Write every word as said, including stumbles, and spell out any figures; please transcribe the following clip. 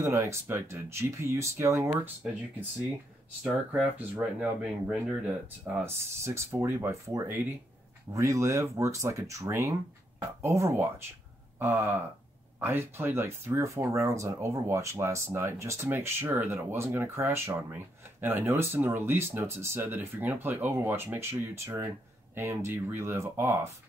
Than I expected. G P U scaling works, as you can see. StarCraft is right now being rendered at uh, six forty by four eighty. Relive works like a dream. Uh, Overwatch. Uh, I played like three or four rounds on Overwatch last night just to make sure that it wasn't gonna crash on me. And I noticed in the release notes it said that if you're gonna play Overwatch, make sure you turn A M D Relive off.